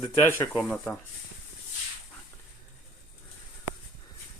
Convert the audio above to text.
Дитяча комната.